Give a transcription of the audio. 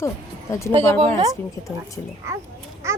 তো তার জন্য বারবার আইসক্রিম খেতে হচ্ছিল।